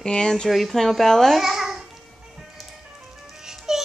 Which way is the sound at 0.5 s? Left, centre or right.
Centre.